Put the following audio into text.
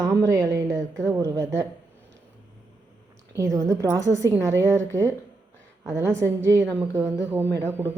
தாமரை இலையில இருக்கிற ஒரு விதை. இது வந்து ப்ராசஸிங் நிறையா இருக்குது. அதெல்லாம் செஞ்சு நமக்கு வந்து ஹோம்மேடாக கொடுக்க.